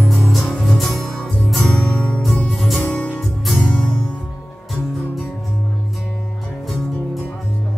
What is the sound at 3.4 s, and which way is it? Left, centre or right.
Music, centre.